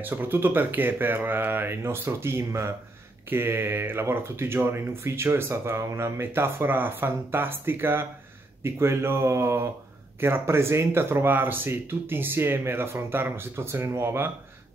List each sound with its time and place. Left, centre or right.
0.0 s speech: right